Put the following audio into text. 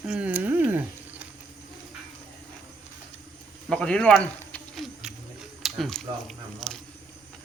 บักกะถินวัน ลองน้ำลอง